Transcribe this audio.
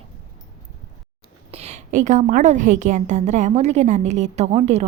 ಈಗ ಮಾಡೋದು ಹೇಗೆ ಅಂತಂದರೆ, ಮೊದಲಿಗೆ ನಾನಿಲ್ಲಿ ತೊಗೊಂಡಿರೋ.